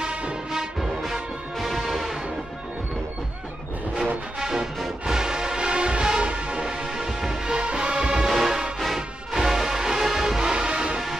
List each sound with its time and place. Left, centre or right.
0.1 s music: right
1.6 s music: centre
4.4 s music: centre
6.3 s music: right
6.8 s music: centre
7.4 s music: right
8.3 s music: centre
9.3 s music: centre
10.4 s music: right